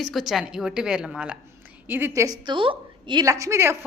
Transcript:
తీసుకొచ్చాను ఈ వట్టివేర్ల మాల. ఇది తెస్తూ ఈ లక్ష్మీదేవి.